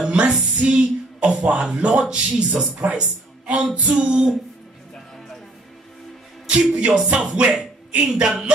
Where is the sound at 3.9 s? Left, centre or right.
Centre.